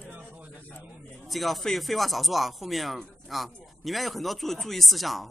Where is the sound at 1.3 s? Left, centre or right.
Centre.